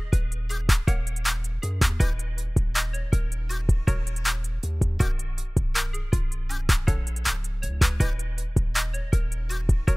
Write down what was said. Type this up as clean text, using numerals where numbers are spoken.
(no speech)